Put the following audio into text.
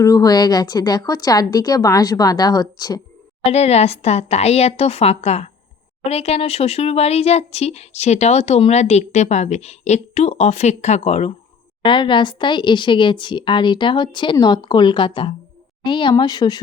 শুরু হয়ে গেছে। দেখো চারদিকে বাঁশ বাঁধা হচ্ছে। রাস্তা, তাই এত ফাঁকা। পরে কেন শ্বশুর বাড়ি যাচ্ছি সেটাও তোমরা দেখতে পাবে, একটু অপেক্ষা করো। পাড়ার রাস্তায় এসে গেছি, আর এটা হচ্ছে নর্থ কলকাতা। এই আমার শ্বশুর।